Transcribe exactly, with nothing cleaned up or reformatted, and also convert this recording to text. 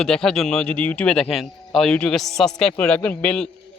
দেখার জন্য যদি ইউটিউবে দেখেন, তাহলে ইউটিউবে সাবস্ক্রাইব করে রাখবেন, বেল।